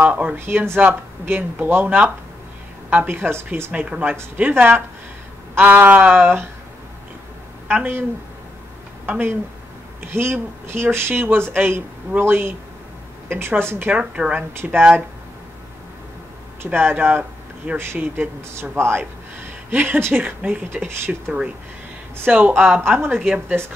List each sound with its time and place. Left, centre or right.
0.0 s speech: centre
0.5 s speech: right
2.9 s a sound: right
3.7 s a sound: centre
7.6 s speech: right
9.0 s speech: right
13.9 s speech: centre
14.6 s speech: right
16.6 s speech: right
22.2 s a sound: right
22.8 s speech: right